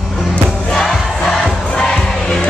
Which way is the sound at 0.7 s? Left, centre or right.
Centre.